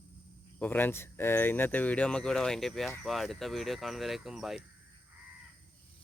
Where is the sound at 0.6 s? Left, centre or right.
Centre.